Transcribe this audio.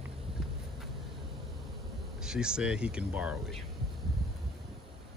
She said he can borrow it.